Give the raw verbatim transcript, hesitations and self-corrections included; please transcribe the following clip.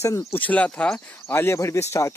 उछला था आलिया भट्ट भी स्टार।